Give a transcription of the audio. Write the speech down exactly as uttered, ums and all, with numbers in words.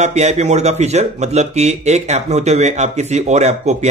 P I P mode का feature, मतलब कि एक ऐप में होते हुए आप किसी और ऐप को।